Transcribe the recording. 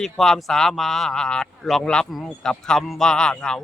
ความสามารถรองรับกับคำว่าเหงา